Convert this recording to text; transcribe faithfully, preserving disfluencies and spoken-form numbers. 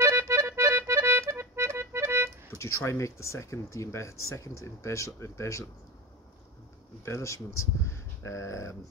But you try and make the second, the embe- second embellish, embellish, embellishment um,